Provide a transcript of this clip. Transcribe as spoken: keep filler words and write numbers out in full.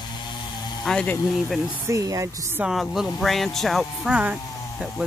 I didn't even see. I just saw a little branch out front that was.